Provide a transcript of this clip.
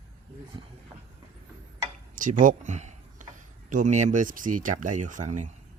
16 ตัวเมียเบอร์14จับได้อยู่ฝั่งหนึ่ง